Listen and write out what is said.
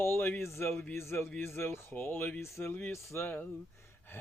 Холе візел, візел, візел, холе вісел, вісел.